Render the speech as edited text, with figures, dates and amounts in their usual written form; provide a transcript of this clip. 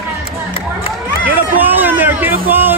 Get a ball in there, get a ball in.